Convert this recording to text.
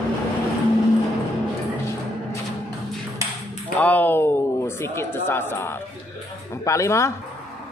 Oh, sikit tersasar. 45.